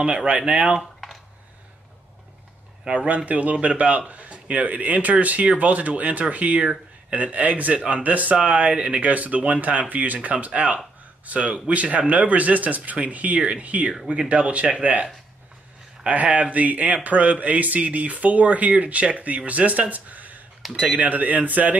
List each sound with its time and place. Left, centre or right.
0.0 s speech: right
2.8 s speech: right
8.5 s speech: right
9.0 s speech: right
16.3 s speech: right